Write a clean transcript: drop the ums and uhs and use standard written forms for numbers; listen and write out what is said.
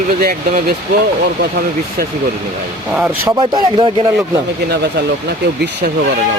যে একদমে বেচবো, ওর কথা আমি বিশ্বাসই করিনি ভাই। আর সবাই তো আর একদম কেনার লোক না। আমি কেনা বেচার লোক না, কেউ বিশ্বাসও করে না।